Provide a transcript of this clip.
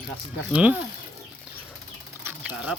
Gasgas. Hmm? Sarap.